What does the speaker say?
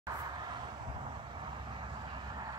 (no speech)